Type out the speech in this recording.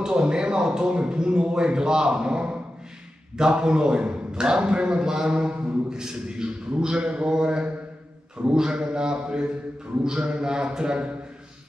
To nema o tome puno, ovo je glavno. Da ponovim, dlan prema dlanu, ruke se dižu pružene gore, pružene naprijed, pružene natrag.